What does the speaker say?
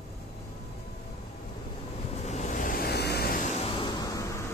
(no speech)